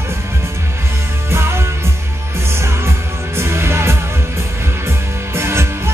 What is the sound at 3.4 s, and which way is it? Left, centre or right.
Music, right.